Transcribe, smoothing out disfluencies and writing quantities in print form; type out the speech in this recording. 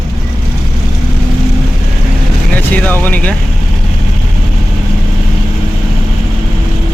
ಹಿಂಗೆ ಸೀದಾ ಹೋಗೋನಿಗೆ.